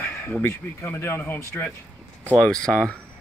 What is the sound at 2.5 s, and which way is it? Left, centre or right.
Speech, centre.